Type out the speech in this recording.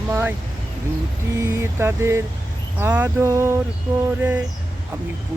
আমায় রুটি তাদের আদর করে আমি।